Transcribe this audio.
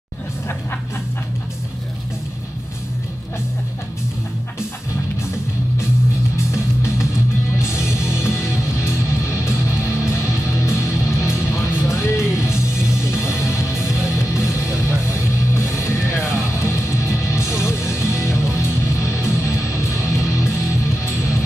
(no speech)